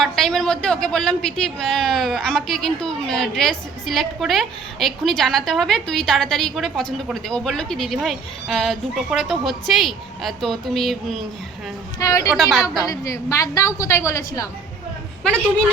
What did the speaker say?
Short টাইমের মধ্যে ওকে বললাম, প্রীতি, আমাকে কিন্তু ড্রেস সিলেক্ট করে এক্ষুনি জানাতে হবে, তুই তাড়াতাড়ি করে পছন্দ করে দে। ও বললো কি, দিদি ভাই, দুটো করে তো হচ্ছেই, তো তুমি ওটা হ্যাঁ, ওইটা নিয়ে নাও বাদ দাও। বলেছে। বাদ দাও কোথায় বলেছিলাম? মানে তুমি।